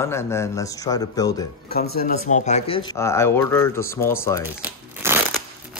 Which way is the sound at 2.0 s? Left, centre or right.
Centre.